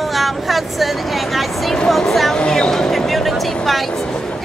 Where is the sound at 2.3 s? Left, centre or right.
Centre.